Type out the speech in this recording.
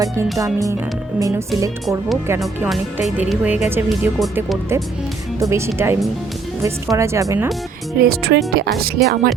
কিন্তু আমি menu select করব, কেন কি অনেকটাই দেরি হয়ে গেছে ভিডিও করতে করতে, তো বেশি টাইম ওয়েস্ট করা যাবে না। রেস্টুরেন্টে আসলে আমার।